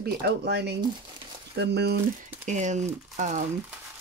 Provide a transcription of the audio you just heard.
Be outlining the moon in